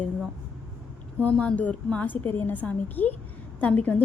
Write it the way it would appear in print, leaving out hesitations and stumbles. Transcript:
இருந்தோம். ஓமாந்தூர் மாசி பெரியண்ண சாமிக்கு தம்பிக்கு வந்து.